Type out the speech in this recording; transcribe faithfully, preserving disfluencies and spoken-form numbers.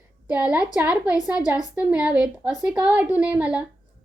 त्याला चार पैसा जास्त मिळावेत असे का वाटू नये मला?